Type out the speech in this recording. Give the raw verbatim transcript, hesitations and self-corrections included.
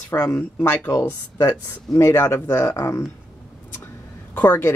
From Michael's that's made out of the um, corrugated.